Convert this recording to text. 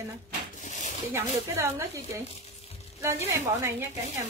Chị nhận được cái đơn đó chưa chị? Lên với em bộ này nha cả nhà.